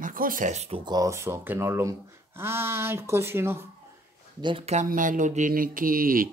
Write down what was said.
Ma cos'è sto coso che non lo... Ah, il cosino del cammello di Nikita.